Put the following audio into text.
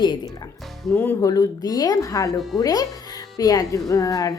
দিয়ে দিলাম। নুন হলুদ দিয়ে ভালো করে পেঁয়াজ আর